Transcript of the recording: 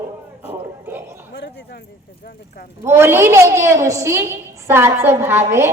मूर्ती आहे. बोलिले जे ऋषी साच भावे.